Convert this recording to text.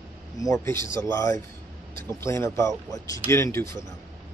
More patients alive to complain about what you didn't do for them.